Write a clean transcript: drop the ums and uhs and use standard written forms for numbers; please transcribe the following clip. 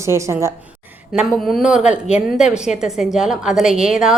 விசேஷங்க. நம்ம முன்னோர்கள் எந்த விஷயத்தை செஞ்சாலும் அதில் ஏதாவது.